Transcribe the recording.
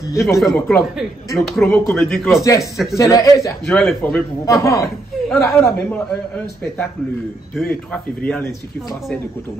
Ils vont faire mon club, le Chromo Comedy Club. C'est les ça. Je vais les former pour vous, papa. On a même un spectacle le 2 et 3 février à l'Institut français de Cotonou.